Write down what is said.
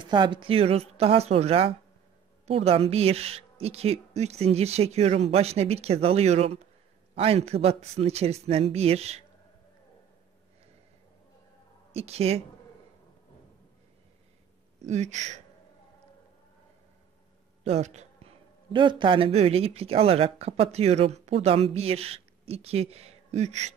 Sabitliyoruz. Daha sonra buradan 1 2 3 zincir çekiyorum. Başına bir kez alıyorum. Aynı tığ battısının içerisinden 1 2 3 4 4 tane böyle iplik alarak kapatıyorum. Buradan 1 2 3.